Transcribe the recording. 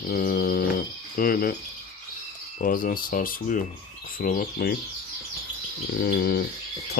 Böyle bazen sarsılıyor. Kusura bakmayın.